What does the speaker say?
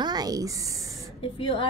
Nice. If you are